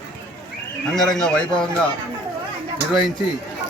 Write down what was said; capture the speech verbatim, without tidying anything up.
అంగరంగ వైభవంగా నిర్వహించి.